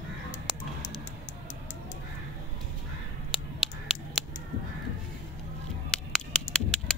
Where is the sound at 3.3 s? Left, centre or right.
Centre.